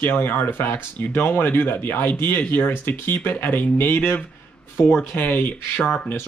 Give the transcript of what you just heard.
Scaling artifacts. You don't want to do that. The idea here is to keep it at a native 4K sharpness.